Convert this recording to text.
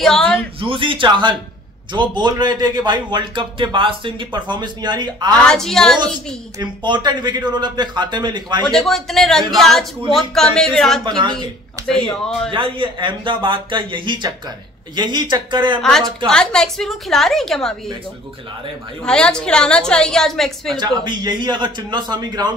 और यूजी चाहल जो बोल रहे थे कि भाई वर्ल्ड कप के बाद से इनकी परफॉर्मेंस नहीं आ रही, आज ही आनी थी। इंपॉर्टेंट विकेट उन्होंने अपने खाते में लिखवाई है। देखो इतने रन भी आज बहुत कम है विराट के भी। यार ये अहमदाबाद का यही चक्कर है, यही चक्कर है अहमदाबाद का। आज मैक्सवेल को खिला रहे हैं क्या मावी? मैक्सवेल को खिला रहे हैं भाई, भाई आज खिलाना चाहिए आज मैक्सवेल को। अभी यही अगर चिन्नास्वामी ग्राउंड।